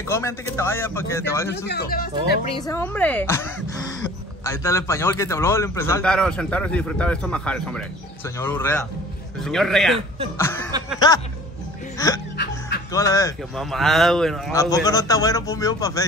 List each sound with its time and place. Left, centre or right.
0.1 s speech: centre
1.7 s speech: left
2.5 s speech: centre
4.5 s a man's voice: centre
9.9 s speech: centre
10.3 s speech: centre
12.0 s speech: centre
12.4 s music: left
12.9 s speech: centre